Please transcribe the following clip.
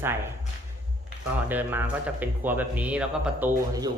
ใส่ ก็เดินมาก็จะเป็นครัวแบบนี้แล้วก็ประตูอยู่